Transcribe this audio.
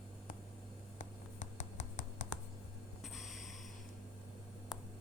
(no speech)